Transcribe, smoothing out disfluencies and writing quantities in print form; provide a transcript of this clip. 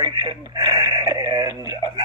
And